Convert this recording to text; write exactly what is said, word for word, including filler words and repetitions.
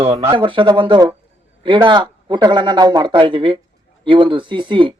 ವರ್ಷದ ಒಂದು ಕ್ರೀಡಾ ಕೂಟಗಳನ್ನ ನಾವು ಮಾಡ್ತಾ ಇದ್ದೀವಿ. ಈ ಒಂದು ಸಿ ಸಿ.